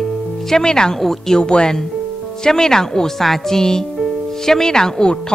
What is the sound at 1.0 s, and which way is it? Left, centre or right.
Speech, centre.